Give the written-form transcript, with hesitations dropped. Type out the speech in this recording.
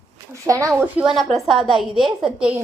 ಕ್ಷಣವು ಶಿವನ ಪ್ರಸಾದ. ಇದೇ ಸತ್ಯ.